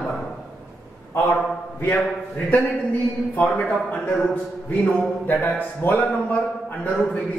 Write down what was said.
Or we have written it in the format of under roots. We know that a smaller number under root will be